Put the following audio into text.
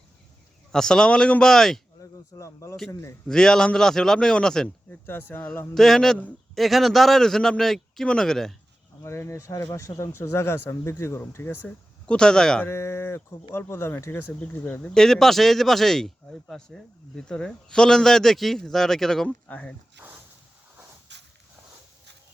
আসসালামু আলাইকুম ভাই। ওয়ালাইকুম সালাম, ভালো আছেন নি? জি আলহামদুলিল্লাহ আছি। আপনি কেমন আছেন? এই তো আছি আলহামদুলিল্লাহ। তো এখানে এখানে দাঁড়ায় রয়েছেন আপনি কি মনে করে? আমার এখানে 5.5 শতাংশ জায়গা আছে, আমি বিক্রি করুম, ঠিক আছে? কোথায় জায়গা? একেবারে খুব অল্প দামে, ঠিক আছে, বিক্রি করে দিই। এই যে পাশে, এই যে পাশেই। এই পাশে ভিতরে। চলেন যাই দেখি জায়গাটা কিরকম। আহেন।